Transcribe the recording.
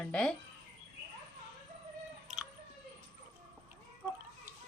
ഉണ്ട്.